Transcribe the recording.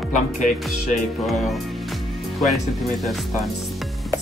Plum cake shape 20 centimeters times.